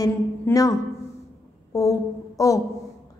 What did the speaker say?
N O O.